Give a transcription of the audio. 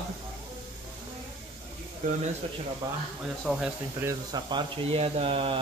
Pelo menos pra tirar barro. Olha só o resto da empresa. Essa parte aí é da.